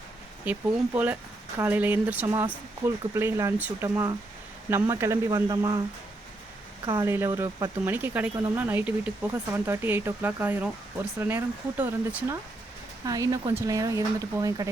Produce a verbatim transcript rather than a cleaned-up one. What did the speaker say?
எப்பவும் போல் காலையில் எந்திரிச்சோமா, ஸ்கூலுக்கு பிள்ளைகளை அனுப்பிச்சி விட்டோமா, நம்ம கிளம்பி வந்தோமா. காலையில் ஒரு பத்து மணிக்கு கடைக்கு வந்தோம்னா நைட்டு வீட்டுக்கு போக seven thirty eight o'clock ஆயிரும். ஒரு சில நேரம் கூட்டம் இருந்துச்சுன்னா இன்னும் கொஞ்சம் நேரம் இருந்துட்டு போவேன் கடை.